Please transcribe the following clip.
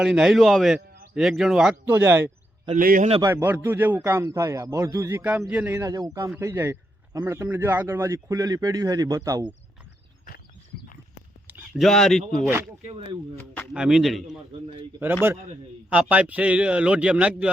હાયલો આવે, એક જણો હાંકતો જાય, એટલે એ હે ને ભાઈ બળધું જેવું કામ થાય. આ બળધું જે કામ છે ને એના જેવું કામ થઈ જાય. હમણાં તમને જો આગળમાં જે ખુલેલી પેઢી છે એની બતાવું. જો આ રીતનું હોય આ મીંદડી, બરાબર. આ પાઇપ છે એ લોઢિયામાં નાખી દો.